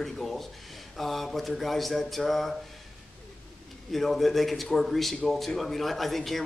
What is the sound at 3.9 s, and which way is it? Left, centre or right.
A man's voice, centre.